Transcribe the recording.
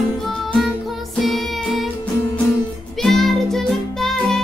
वो आंखों से प्यार झलकता है।